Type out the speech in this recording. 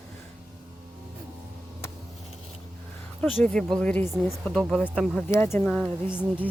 Рожеві були різні, сподобались там говядина, різні.